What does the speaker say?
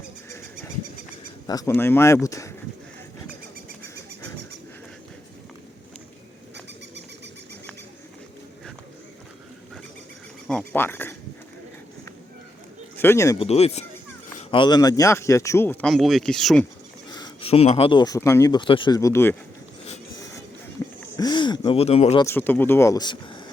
Так воно і має бути. О, парк. Сьогодні не будується. Але на днях я чув, там був якийсь шум. Шум нагадував, що там ніби хтось щось будує. Ну, будемо вважати, що то будувалося.